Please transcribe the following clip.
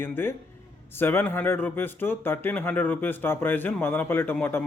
700 rupees to 1300 rupees top price in Madanapalle tomato.